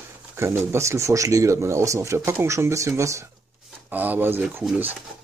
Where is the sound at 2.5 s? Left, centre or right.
Right.